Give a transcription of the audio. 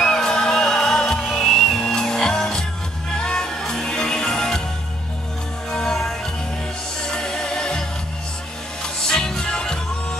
And your memory, like kisses, seem to.